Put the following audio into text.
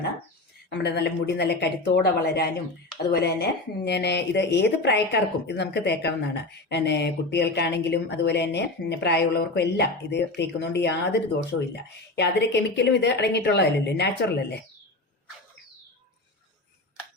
നമ്മുടെ നല്ല മുടി നല്ല കരുത്തോടെ വളരാനും അതുപോലെ തന്നെ ഇങ്ങനെ ഇത് ഏത് പ്രായക്കാർക്കും ഇത് നമുക്ക് തേക്കാവുന്നതാണ്. പിന്നെ കുട്ടികൾക്കാണെങ്കിലും അതുപോലെ തന്നെ പ്രായമുള്ളവർക്കും എല്ലാം ഇത് തേക്കുന്നതുകൊണ്ട് യാതൊരു ദോഷവും ഇല്ല. യാതൊരു കെമിക്കലും ഇത് അടങ്ങിയിട്ടുള്ളതല്ലല്ലോ, നാച്ചുറൽ അല്ലേ.